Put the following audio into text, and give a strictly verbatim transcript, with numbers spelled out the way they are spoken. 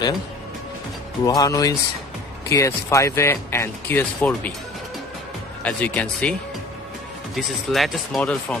Rohan Wins Q S five A and Q S four B. As you can see, this is latest model from